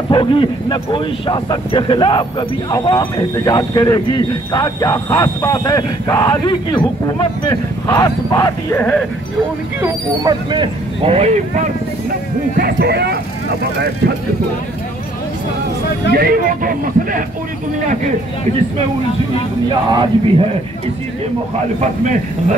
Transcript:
होगी, न कोई शासक के खिलाफ कभी अवाम एहतजाज करेगी। कहा क्या खास बात है? कहा अली की हुकूमत में खास बात यह है कि उनकी हुकूमत में कोई फर्द न भूखा सोया न बगैर छत के सोया। यही वो दो मसले हैं पूरी दुनिया के जिसमें उलझी हुई दुनिया आज भी है। इसी के मुखालिफत में।